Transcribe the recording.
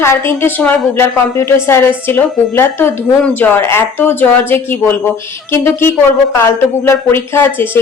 3:30-র সময় বুবলার computer sir এসেছিল। বুবলার তো ধুম জ্বর, এত জ্বর যে কি বলবো, কিন্তু কি করব, কাল তো বুবলার পরীক্ষা আছে, সে